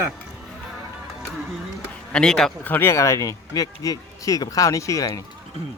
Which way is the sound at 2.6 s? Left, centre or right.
Left.